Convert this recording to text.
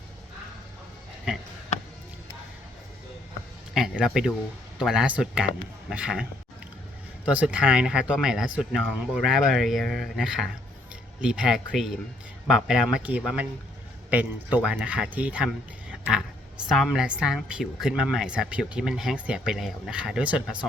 อ่ะเดี๋ยวเราไปดูตัวล่าสุดกันนะคะ ตัวสุดท้ายนะคะ ตัวใหม่ล่าสุดน้อง Bora Barrier นะคะ Repair Cream บอกไปแล้วเมื่อกี้ว่ามันเป็นตัวนะคะที่ทำซ่อมและสร้างผิวขึ้นมาใหม่สำหรับผิวที่มันแห้งเสียไปแล้วนะคะ ด้วยส่วนผสม